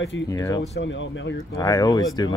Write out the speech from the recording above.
Is always telling me, oh, mail your. I always do.